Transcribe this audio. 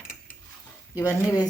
ఇవన్నీ వేసి.